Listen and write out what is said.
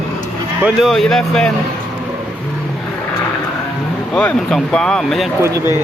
คุณดู elephant โอ้ย มันของปลอม ไม่ใช่คุณจะไป